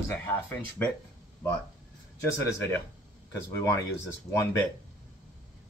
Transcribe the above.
A half-inch bit, but just for this video, because we want to use this one bit.